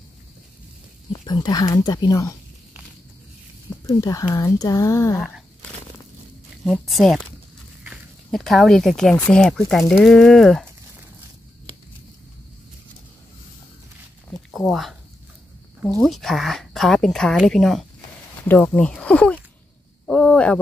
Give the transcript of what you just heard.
เห็ดผึ้งทหารจ้ะพี่น้อง เห็ดผึ้งทหารจ้า เห็ดแซ่บ เห็ดขาวดินกับแกงแซ่บคือกันเด้อ เห็ดกัว โอ้ย ขาเป็นขาเลยพี่น้อง ดอกนี่ โอ้ย โอ้ย เอา